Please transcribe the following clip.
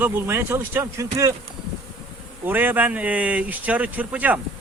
Bulmaya çalışacağım çünkü oraya ben işçi arı çırpacağım.